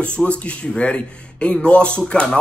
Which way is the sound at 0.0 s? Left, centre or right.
Left.